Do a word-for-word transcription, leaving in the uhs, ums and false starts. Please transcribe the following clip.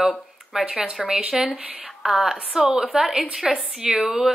My transformation. Uh, so if that interests you,